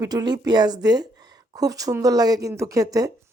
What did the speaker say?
পিটুলি পেঁয়াজ দিয়ে খুব সুন্দর লাগে কিন্তু খেতে।